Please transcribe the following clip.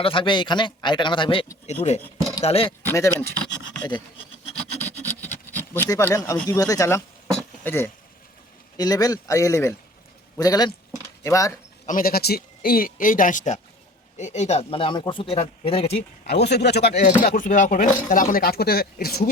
কাঁটা থাকবে এখানে আর একটা কাঁটা থাকবে এ দূরে, তাহলে মেজারমেন্ট এই যে বুঝতেই পারলেন আমি কী বোঝাতে চাইলাম। এই যে এই লেভেল আর এই লেভেল, বুঝে গেলেন? এবার আমি দেখাচ্ছি এই ডান্সটা, এইটা মানে আমি করছু এটা বেঁধে রেখেছি। আর অবশ্যই দুটো চোকা দুটা করছু ব্যবহার করবেন, তাহলে আপনাদের কাজ করতে একটু সুবিধা।